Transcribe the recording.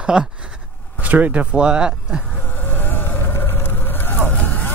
Straight to flat.